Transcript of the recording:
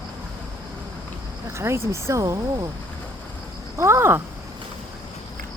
가만히 좀 있어. 어!